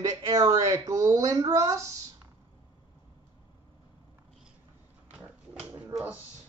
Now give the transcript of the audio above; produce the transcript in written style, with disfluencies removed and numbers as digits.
Eric Lindros. Eric Lindros.